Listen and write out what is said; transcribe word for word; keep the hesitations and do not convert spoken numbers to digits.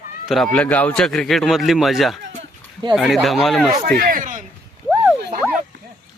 तर आपल्या गावच्या क्रिकेटमधली मजा आणि धमाल मस्ती.